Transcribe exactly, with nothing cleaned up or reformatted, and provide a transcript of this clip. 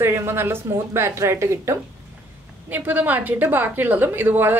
കഴിയുമ്പോൾ നല്ല സ്മൂത്ത് ബാറ്ററായിട്ട് കിട്ടും. ഇനിയിപ്പോൾ ഇത് മാറ്റിയിട്ട് ബാക്കിയുള്ളതും ഇതുപോലെ.